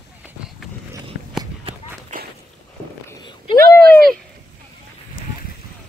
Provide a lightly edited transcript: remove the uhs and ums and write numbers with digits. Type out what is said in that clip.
Whee!